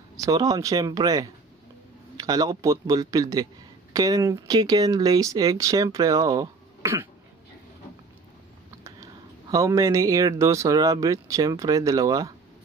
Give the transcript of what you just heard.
So round syempre. Kala ko football field eh. Can chicken lays egg? Syempre, oo. How many ear does a rabbit? Syempre, dalawa.